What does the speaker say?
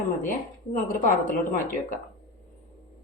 മതിയേ. ഇത് നമുക്കൊരു പാത്രത്തിലോട്ട് മാറ്റി വെക്കാം.